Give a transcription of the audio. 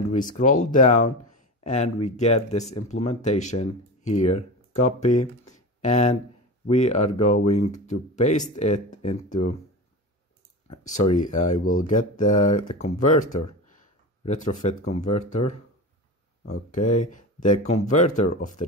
We scroll down and we get this implementation here, copy, and we are going to paste it into, sorry, I will get the converter, Retrofit converter. Okay, the converter of the